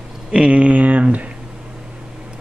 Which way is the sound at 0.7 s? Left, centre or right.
Right.